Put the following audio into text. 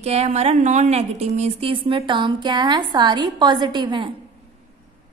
क्या है हमारा non negative, means कि इसमें टर्म क्या है, सारी पॉजिटिव है।